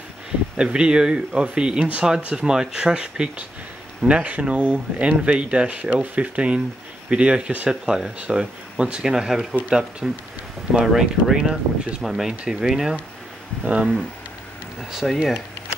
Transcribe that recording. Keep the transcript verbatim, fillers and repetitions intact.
A video of the insides of my trash picked National N V L fifteen video cassette player. So once again, I have it hooked up to my Rank Arena, which is my main T V now. Um, so yeah.